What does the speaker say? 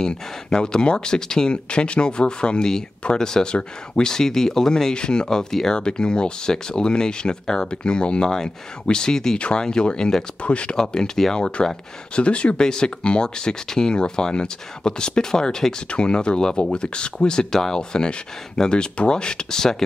Now with the Mark 16 changing over from the predecessor, we see the elimination of the Arabic numeral 6, elimination of Arabic numeral 9. We see the triangular index pushed up into the hour track. So those are your basic Mark 16 refinements, but the Spitfire takes it to another level with exquisite dial finish. Now there's brushed seconds.